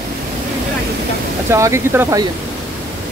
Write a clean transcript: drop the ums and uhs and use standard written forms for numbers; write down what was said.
अच्छा, आगे की तरफ आइए।